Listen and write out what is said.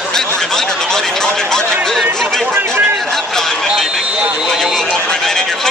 And a reminder, the Mighty Trojan Marching Band will be performing at halftime this evening. You will want to remain in your seat.